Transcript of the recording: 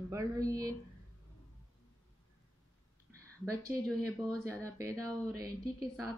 बढ़ रही है, बच्चे जो है बहुत ज़्यादा पैदा हो रहे हैं, ठीक है। साथ।